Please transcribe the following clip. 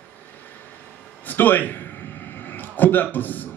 Стой! Куда пошел?